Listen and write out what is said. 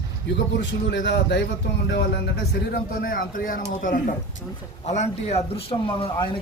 యుగ పురుషులు లేదా దైవత్వం ఉండే వాళ్ళు ఏంటంటే శరీరంతోనే అంతర్యానం అవుతారంటారు. అలాంటి అదృష్టం మన ఆయన.